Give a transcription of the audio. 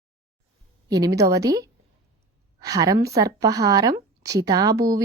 ఎనిమిదవది హరం సర్పహారం చితాభూవి.